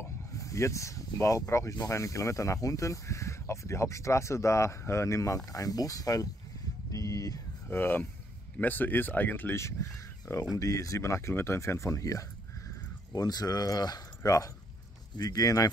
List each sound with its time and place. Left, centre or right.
0.0 s speech: left
7.6 s speech: left
13.1 s speech: left